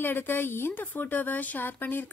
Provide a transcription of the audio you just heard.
எடுத்த இந்த போட்டோவை ஷேர் பண்ணிருக்காங்க.